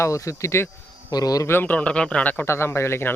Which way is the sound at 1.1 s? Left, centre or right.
Left.